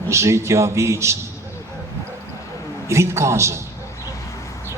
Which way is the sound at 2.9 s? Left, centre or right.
Right.